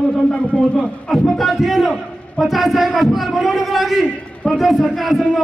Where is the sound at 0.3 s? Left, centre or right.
Left.